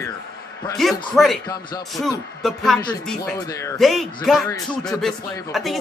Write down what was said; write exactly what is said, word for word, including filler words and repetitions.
Give credit to the Packers defense. They got to Trubisky. I think.